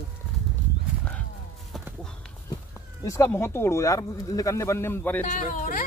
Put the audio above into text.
इसका बहुत तोड़ो यार, निकलने बनने में बड़े।